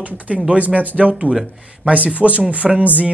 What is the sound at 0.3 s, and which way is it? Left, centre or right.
Speech, right.